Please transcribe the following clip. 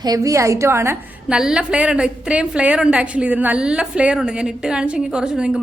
Heavy item ആണ്. നല്ല flare ഉണ്ട്. ഇത്രയും ഫ്ലെയർ ഉണ്ട് ആക്ച്വലി. ഇതിന് നല്ല ഫ്ലെയർ ഉണ്ട്. ഞാൻ ഇട്ട് കാണിച്ചെങ്കിൽ കുറച്ചുകൂടി നിങ്ങൾക്ക്.